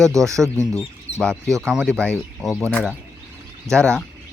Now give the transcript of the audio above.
দর্শক বিন্দু বা প্রিয় খামারি ভাই ও বোনেরা, যারা